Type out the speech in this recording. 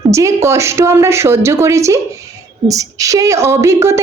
যে কষ্ট আমরা সহ্য করেছি, সেই অভিজ্ঞতা।